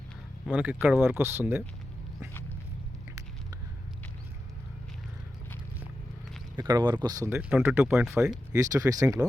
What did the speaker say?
మనకి ఇక్కడ వరకు వస్తుంది. ఇక్కడ వరకు వస్తుంది 22.5 ఈస్ట్ ఫేసింగ్లో.